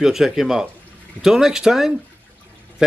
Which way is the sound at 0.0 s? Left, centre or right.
Centre.